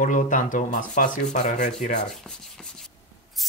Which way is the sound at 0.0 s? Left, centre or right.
Left.